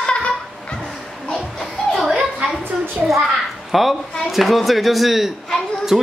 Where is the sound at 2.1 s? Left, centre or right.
Centre.